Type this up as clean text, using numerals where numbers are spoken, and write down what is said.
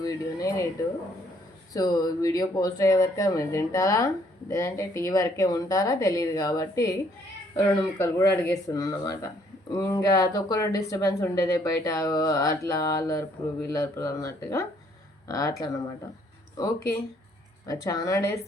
వీడియోనే లేదు. So video post అయ్యే వరకు మీరు తింటారా లేదంటే టీ వరకే ఉంటారా తెలియదు కాబట్టి రెండు ముక్కలు కూడా అడిగేస్తున్నాను అన్నమాట. ఇంకా తొక్కలో డిస్టర్బెన్స్ ఉండేదే బయట, అట్లా వాళ్ళ అరుపులు వీళ్ళ అరుపులు అన్నట్టుగా అట్లా అన్నమాట. ఓకే, చాలా డేస్.